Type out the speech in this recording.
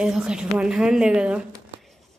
ఏదో ఒకటి వన్ హ్యాండే కదా.